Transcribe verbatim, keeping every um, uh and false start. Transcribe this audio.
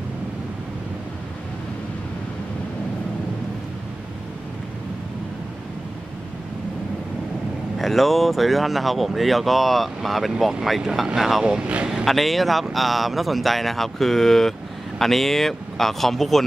ฮัลโหลสวัสดีทุกท่านนะครับผมนี่เราก็มาเป็น vlog มาอีกแล้วนะครับผม อันนี้นะครับอ่ามันน่าสนใจนะครับคืออันนี้อ่าคอมผู้คน